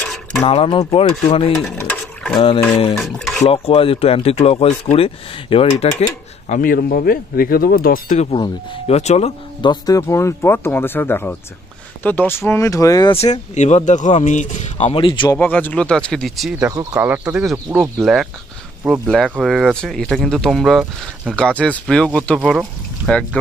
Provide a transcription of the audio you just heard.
নাড়ানোর পর একটুখানি মানে ক্লকওয়াইজ, একটু অ্যান্টি ক্লকওয়াইজ করে এবার এটাকে আমি এরমভাবে রেখে দেবো 10 থেকে 15 মিনিট। এবার চলো 10 থেকে 15 মিনিট পর তোমাদের সাথে দেখা হচ্ছে। তো 10-15 মিনিট হয়ে গেছে। এবার দেখো আমি আমার এই জবা গাছগুলোতে আজকে দিচ্ছি। দেখো কালারটা দেখেছো, পুরো ব্ল্যাক, পুরো ব্ল্যাক হয়ে গেছে। এটা কিন্তু তোমরা গাছে স্প্রেও করতে পারো। 1 গ্রাম।